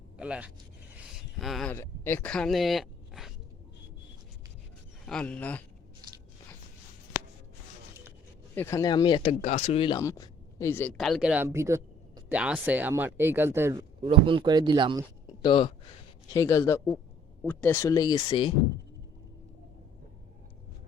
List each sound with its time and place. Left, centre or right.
0.2 s speech: centre
5.0 s speech: centre
8.5 s speech: centre
15.4 s speech: centre